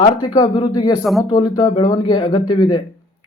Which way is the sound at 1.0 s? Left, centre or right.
Centre.